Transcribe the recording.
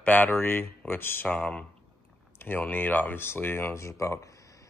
Battery, which you'll need, obviously. Those are about